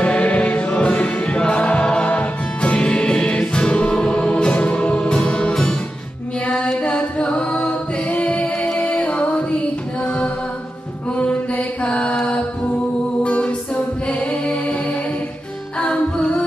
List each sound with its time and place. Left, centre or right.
0.0 s music: left
6.6 s a capella: left
8.7 s music: left
10.0 s a capella: left
11.1 s mantra: left
13.2 s a capella: left
15.8 s music: left